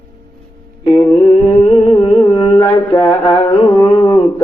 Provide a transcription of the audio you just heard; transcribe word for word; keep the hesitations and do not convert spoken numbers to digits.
إنك أنت.